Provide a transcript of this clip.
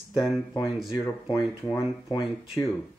10.0.1.2.